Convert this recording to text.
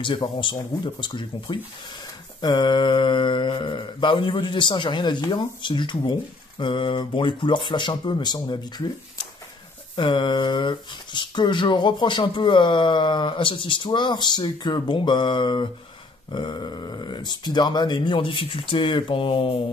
Par Ross Andru, d'après ce que j'ai compris. Bah, au niveau du dessin, j'ai rien à dire, c'est du tout bon. Bon, les couleurs flashent un peu, mais ça, on est habitué. Ce que je reproche un peu à cette histoire, c'est que, bon, bah, Spider-Man est mis en difficulté pendant